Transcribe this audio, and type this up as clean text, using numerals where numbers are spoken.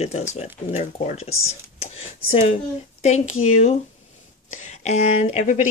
Those with, and they're gorgeous. So thank you, and everybody.